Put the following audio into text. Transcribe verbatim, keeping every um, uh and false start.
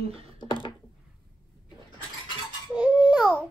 No.